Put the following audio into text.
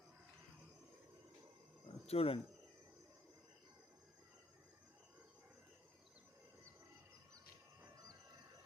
చూడండి.